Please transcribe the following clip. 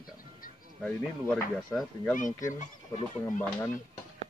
Nah, ini luar biasa, tinggal mungkin perlu pengembangan.